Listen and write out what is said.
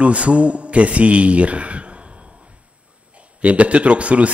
كثير، يعني بدك تترك ثلث.